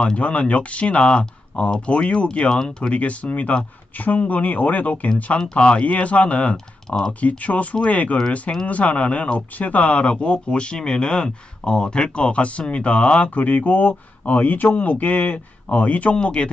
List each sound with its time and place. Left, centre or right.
0.2 s speech: left
2.9 s speech: left